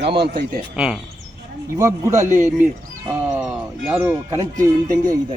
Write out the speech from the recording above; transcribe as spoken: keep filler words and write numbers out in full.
ಗ್ರಾಮ ಅಂತ ಐತೆ. ಹ್ಞೂ. ಇವಾಗ ಕೂಡ ಅಲ್ಲಿ ಮಿ- ಆ, ಯಾರು ಕರೆಂಟ್ ಇಲ್ದಂಗೆ ಇದ್ದಾರೆ.